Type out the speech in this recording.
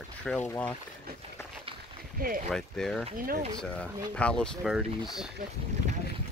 Trail walk right there. It's Palos Verdes.